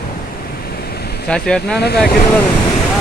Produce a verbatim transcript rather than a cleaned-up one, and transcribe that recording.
ശശിയേട്ടനാണ് ബാക്കിലുള്ളത്.